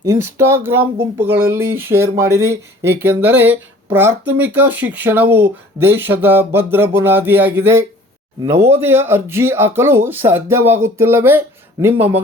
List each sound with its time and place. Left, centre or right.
0.0 s speech: centre